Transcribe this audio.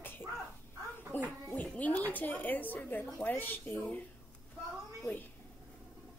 Okay. We need to answer the question. Wait.